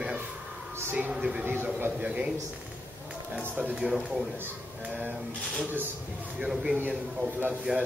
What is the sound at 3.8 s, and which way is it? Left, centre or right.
Speech, centre.